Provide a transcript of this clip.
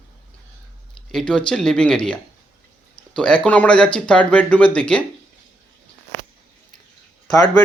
এটি হচ্ছে living area. তো এখন আমরা যাচ্ছি থার্ড বেডরুমের দিকে। থার্ড।